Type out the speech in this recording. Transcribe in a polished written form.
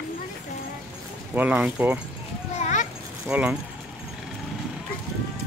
What is that? Walang po. Wala? Walang.